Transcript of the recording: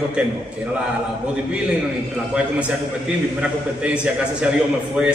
Que no, que era la bodybuilding, en la cual comencé a competir. Mi primera competencia, gracias a Dios, me fue.